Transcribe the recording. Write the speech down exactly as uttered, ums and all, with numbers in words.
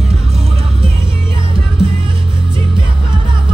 Уравнения верны, тебе пора.